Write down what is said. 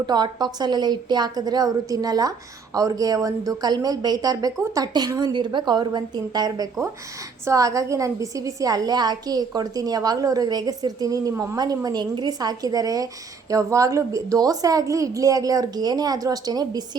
Hot ಬಾಕ್ಸಲ್ಲೆಲ್ಲ ಇಟ್ಟು ಹಾಕಿದ್ರೆ ಅವರು ತಿನ್ನಲ್ಲ. ಅವ್ರಿಗೆ ಒಂದು ಕಲ್ ಮೇಲೆ ಬೇಯ್ತಾ ಇರಬೇಕು, ತಟ್ಟೆನೂ ಒಂದು ಇರಬೇಕು, ಅವ್ರು ಬಂದು ತಿಂತಾ ಇರಬೇಕು. ಸೊ ಹಾಗಾಗಿ ನಾನು ಬಿಸಿ ಬಿಸಿ ಅಲ್ಲೇ ಹಾಕಿ ಕೊಡ್ತೀನಿ. ಯಾವಾಗಲೂ ಅವ್ರಿಗೆ ರೇಗಿಸ್ತಿರ್ತೀನಿ, ನಿಮ್ಮಮ್ಮ ನಿಮ್ಮನ್ನು ಹೆಂಗ್ರಿ ಸಾಕಿದ್ದಾರೆ, ಯಾವಾಗಲೂ ದೋಸೆ ಆಗಲಿ ಇಡ್ಲಿ ಆಗಲಿ ಅವ್ರಿಗೆ ಏನೇ ಆದರೂ ಅಷ್ಟೇ ಬಿಸಿ.